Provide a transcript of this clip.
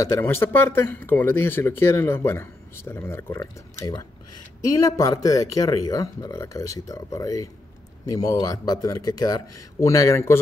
Ya tenemos esta parte, como les dije, si lo quieren, bueno, esta es la manera correcta, ahí va. Y la parte de aquí arriba, ¿verdad? La cabecita va para ahí. Ni modo, va a tener que quedar una gran cosa.